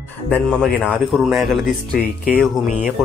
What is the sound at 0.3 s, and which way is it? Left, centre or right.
Speech, centre.